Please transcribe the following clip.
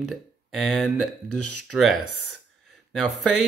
and Distress. Now, Fade